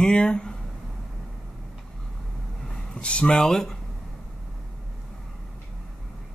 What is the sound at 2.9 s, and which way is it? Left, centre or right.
Speech, left.